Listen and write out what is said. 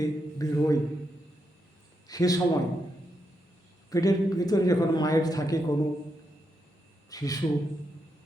বেরোয়, সে সময় পেটের ভিতরে যখন মায়ের থাকে কোনো শিশু।